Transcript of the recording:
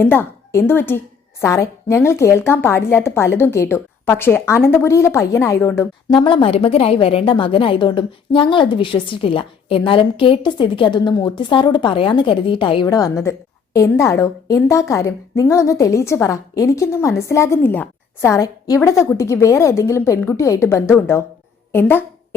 എന്താ, എന്തു പറ്റി? സാറേ, ഞങ്ങൾ കേൾക്കാൻ പാടില്ലാത്ത പലതും കേട്ടു. പക്ഷേ അനന്തപുരിയിലെ പയ്യനായതുകൊണ്ടും നമ്മളെ മരുമകനായി വരേണ്ട മകനായതുകൊണ്ടും ഞങ്ങളത് വിശ്വസിച്ചിട്ടില്ല. എന്നാലും കേട്ട സ്ഥിതിക്ക് അതൊന്ന് മൂർത്തി സാറോട് പറയാന്ന് കരുതിയിട്ടായി ഇവിടെ വന്നത്. എന്താടോ, എന്താ കാര്യം? നിങ്ങളൊന്ന് തെളിയിച്ച് പറ, എനിക്കൊന്നും മനസ്സിലാകുന്നില്ല. സാറേ, ഇവിടത്തെ കുട്ടിക്ക് വേറെ ഏതെങ്കിലും പെൺകുട്ടിയായിട്ട് ബന്ധമുണ്ടോ? എന്താ?